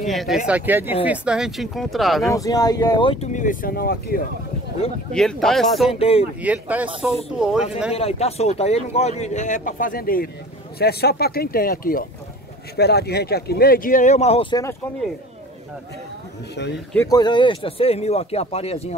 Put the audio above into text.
Esse aqui é difícil da gente encontrar, viu? Anãozinho aí é 8 mil esse anão aqui, ó. Viu? E ele tá solto. E ele tá solto hoje, né? Aí tá solto. Aí ele não gosta de... É pra fazendeiro. Isso é só pra quem tem aqui, ó. Esperar de gente aqui. Meio-dia eu, mas você, nós comemos ele. Que coisa extra, 6 mil aqui a parezinha.